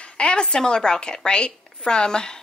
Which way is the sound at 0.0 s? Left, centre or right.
Left.